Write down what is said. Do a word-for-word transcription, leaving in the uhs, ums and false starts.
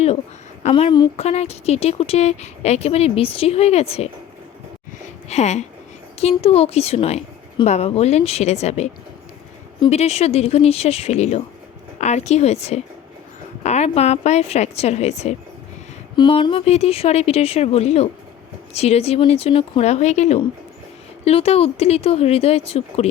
আমার মুখখানা কি কেটে কুটে একেবারে বিশ্রী হয়ে গেছে? হ্যাঁ, কিন্তু ও কিছু নয়, বাবা বললেন সেরে যাবে। বীরেশ্বর দীর্ঘ নিঃশ্বাস ফেলিল। আর কি হয়েছে? আর বাঁ পায়ে ফ্র্যাকচার হয়েছে। মর্মভেদী স্বরে বীরেশ্বর বলিল, চিরজীবনের জন্য খোঁড়া হয়ে গেলুম। লতা উদ্বেলিত হৃদয়ে চুপ করিয়া।